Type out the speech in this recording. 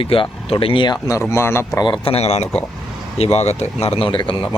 തുടങ്ങിയ നിർമ്മാണ പ്രവർത്തനങ്ങളാണിപ്പോൾ ഈ ഭാഗത്ത് നടന്നുകൊണ്ടിരിക്കുന്നത്.